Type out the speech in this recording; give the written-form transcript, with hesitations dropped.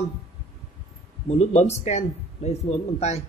Một nút bấm scan, đây bấm bằng tay.